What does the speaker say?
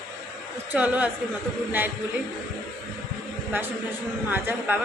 তো চলো আজকের মতো গুড নাইট বলি। বাসন টাসন মাজা বাবা।